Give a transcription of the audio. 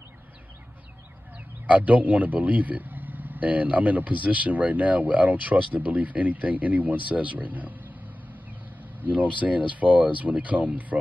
I don't want to believe it. And I'm in a position right now where I don't trust and believe anything anyone says right now. You know what I'm saying? As far as when it comes from